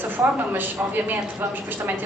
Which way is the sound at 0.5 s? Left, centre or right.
Right.